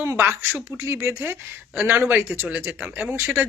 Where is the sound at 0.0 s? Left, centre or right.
Right.